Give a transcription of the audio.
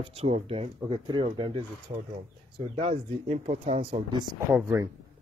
Two of them, okay, three of them. This is the third one. So that's the importance of this covering.